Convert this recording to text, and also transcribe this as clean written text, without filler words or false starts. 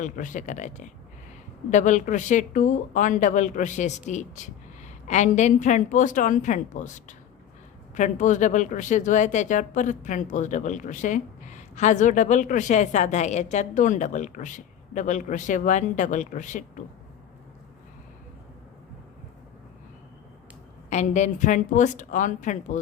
Crochet करायचे. Double crochet two on double crochet stitch and then front post on front post. Front post double crochet जो आहे त्याच्यावर परत front post double crochet. हा जो double crochet आहे साधा, याच्यात दोन double crochet, double crochet one, double crochet two and then front post on front post.